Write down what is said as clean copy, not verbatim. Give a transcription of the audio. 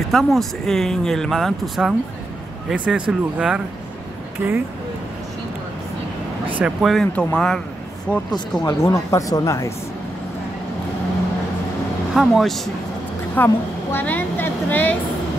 Estamos en el Madame Tussauds. Ese es el lugar que se pueden tomar fotos con algunos personajes. How much? How much? 43.